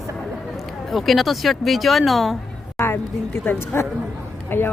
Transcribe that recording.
Okay na to short video ano. Din kita dyan. Kaya.